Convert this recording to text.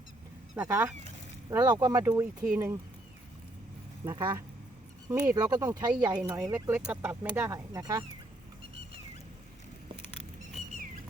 นะคะ แล้วเราก็มาดูอีกทีหนึ่ง นะคะ มีดเราก็ต้องใช้ใหญ่หน่อยเล็ก ๆ ก็ตัดไม่ได้นะคะ